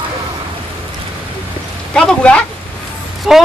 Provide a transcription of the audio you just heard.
का बबुआ? ओ।